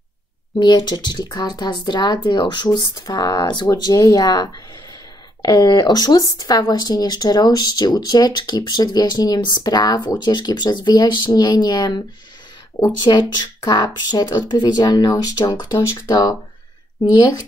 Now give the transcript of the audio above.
Mieczy, czyli karta zdrady, oszustwa, złodzieja, oszustwa, właśnie nieszczerości, ucieczki przed wyjaśnieniem spraw, ucieczki przed wyjaśnieniem, ucieczka przed odpowiedzialnością, ktoś, kto nie